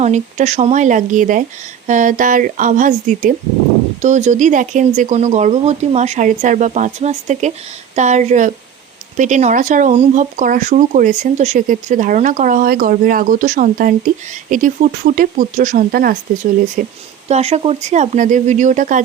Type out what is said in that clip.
অনেকটা সময় লাগিয়ে দেয় তার আভাস দিতে। তো যদি দেখেন যে কোনো গর্ভবতী মা 4.5 বা 5 মাস থেকে তার পেটে নড়াচড়া অনুভব করা শুরু করেছেন, তো সেক্ষেত্রে ধারণা করা হয় গর্ভের আগত সন্তানটি এটি ফুটফুটে পুত্র সন্তান আসতে চলেছে। তো আশা করছি আপনাদের ভিডিওটা কাজে।